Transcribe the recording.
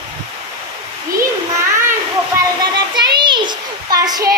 কি মা, গোপাল দাদা জানিস পাশে।